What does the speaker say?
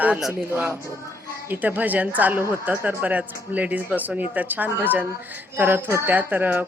पोहोचलेलो आहोत. इथं भजन चालू होतं, तर बऱ्याच लेडीज बसून इथं छान भजन करत होत्या. तर.